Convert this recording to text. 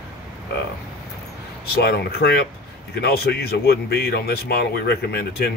Slide on the crimp. You can also use a wooden bead. On this model, we recommend a 10